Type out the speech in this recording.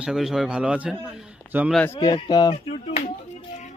আশা করি সবাই ভালো আছে। তো আমরা আজকে একটা